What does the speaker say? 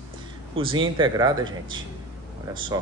Cozinha integrada, gente. Olha só.